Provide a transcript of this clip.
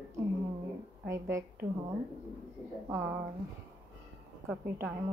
And I back to home और काफ़ी time.